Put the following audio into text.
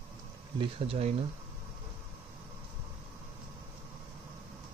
লেখা যায় না।